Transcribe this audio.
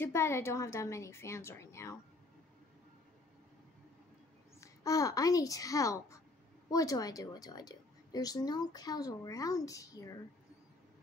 Too bad I don't have that many fans right now. I need help. What do I do? What do I do? There's no cows around here.